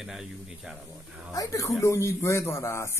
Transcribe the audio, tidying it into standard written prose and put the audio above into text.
နာယူနေကြတာပေါ့ဒါ အဲ့တခုလုံးကြီးလွဲသွားတာ။